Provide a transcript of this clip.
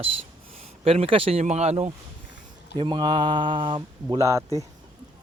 Permicas, yun yung mga ano, yung mga bulate.